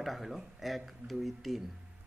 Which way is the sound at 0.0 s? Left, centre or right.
Centre.